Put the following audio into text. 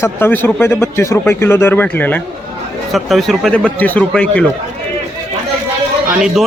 27 रुपये ते 32 रुपये किलो दर भेटलेला आहे. 27 रुपये ते 32 रुपये किलो आणि दोन.